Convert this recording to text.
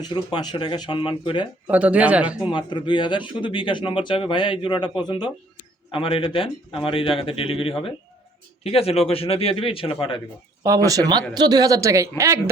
স্বরূপ 500 টাকা সম্মান করে কত? 2000? দাম রাখবো মাত্র 2000। শুধু বিকাশ নম্বর চাইবে, ভাইয়া এই জোড়াটা পছন্দ আমার, এটা দেন, আমার এই জায়গাতে ডেলিভারি হবে। ঠিক আছে, লোকেশনটা দিয়ে দিবে, ইনশাল্লাহ পাঠিয়ে দিব। অবশ্যই, মাত্র 2000 টাকায় এক।